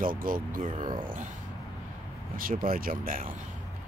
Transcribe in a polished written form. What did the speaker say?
A good girl. She'll probably jump down.